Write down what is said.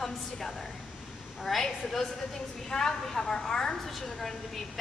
Comes together. All right, so those are the things we have. We have our arms, which are going to be